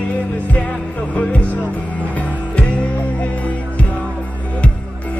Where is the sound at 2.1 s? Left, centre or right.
Left.